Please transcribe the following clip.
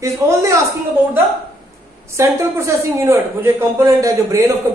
Is only asking about the central processing unit, वो जो component है, जो brain of.